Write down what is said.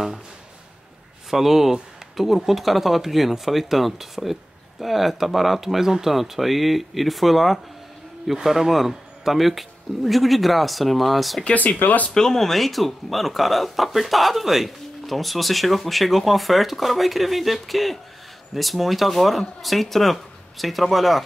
Falou, Toguro, quanto o cara tava pedindo? Falei tanto. Falei, tá barato, mas não tanto. Aí ele foi lá e o cara, mano, tá meio que, não digo de graça, né, mas... É que assim, pelo momento, mano, o cara tá apertado, velho. Então se você chegou com a oferta, o cara vai querer vender, porque nesse momento agora, sem trampo, sem trabalhar.